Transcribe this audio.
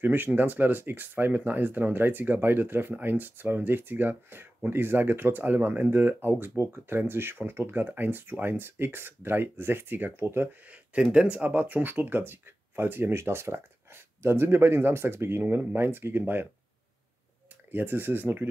Für mich ein ganz klares X2 mit einer 1,33er, beide treffen 1,62er. Und ich sage trotz allem am Ende, Augsburg trennt sich von Stuttgart 1:1, X3 60er Quote. Tendenz aber zum Stuttgart-Sieg, falls ihr mich das fragt. Dann sind wir bei den Samstagsbegegnungen, Mainz gegen Bayern. Jetzt ist es natürlich